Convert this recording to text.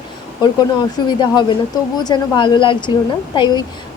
ওর কোনো অসুবিধা হবে না, তবুও যেন ভালো লাগছিল না। তাই ওই